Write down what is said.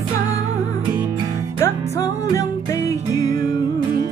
山，隔错两地遥。